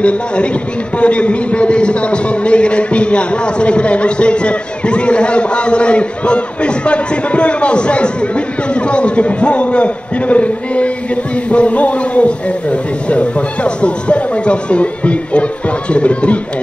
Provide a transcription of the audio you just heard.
Richting podium hier bij deze dames van 9 en 10 jaar. Laatste rechterlijn nog steeds de gele helm aan de leiding van Miss Maxime Bruggeman. Zij wint deze Flanders Cup voor die nummer 19 van Lore Wolfs. En het is Van Gastel, Sterren van Gastel, die op plaatsje nummer 3.